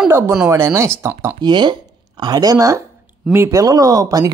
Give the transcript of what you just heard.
డబ్బున్నవాడైనా ఇస్తాం. ఏ ఆడేనా మీ పిల్లలు పనికి?